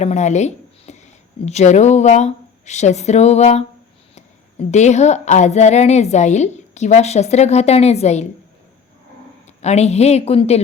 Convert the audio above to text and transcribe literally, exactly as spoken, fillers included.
म्हणाले, जरो वा शस्त्रो वा, देह आजाराने जाईल किंवा शस्त्रघाताने जाईल. आणि हे ऐकून ते.